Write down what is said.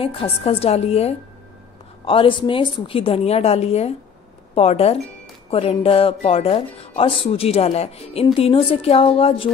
खसखस डाली है और इसमें सूखी धनिया डाली है, powder, coriander powder और सूजी डाला है। इन तीनों से क्या होगा, जो